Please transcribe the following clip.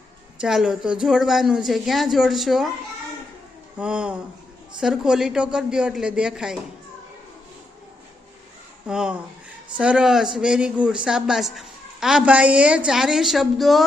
ચાલો, તો જોડવાનું છે. ક્યાં જોડશો? હા, સરખો લીટો કરી દો એટલે દેખાય. હા, સરસ, વેરી ગુડ, શાબાશ. આ ભાઈએ ચારેય શબ્દો.